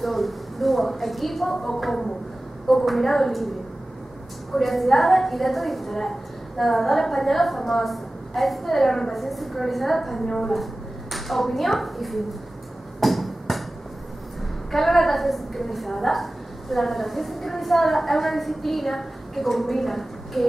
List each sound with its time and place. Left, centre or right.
0.0 s a sound: centre
2.8 s a woman's voice: centre
4.6 s a woman's voice: centre
10.5 s a woman's voice: centre
13.0 s a sound: centre
14.7 s a woman's voice: centre